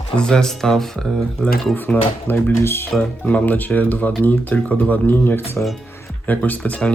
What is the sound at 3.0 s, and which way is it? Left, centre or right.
Speech, left.